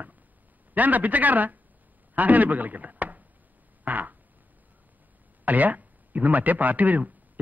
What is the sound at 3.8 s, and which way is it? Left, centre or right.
Fart, right.